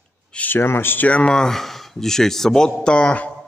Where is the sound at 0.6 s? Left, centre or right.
Left.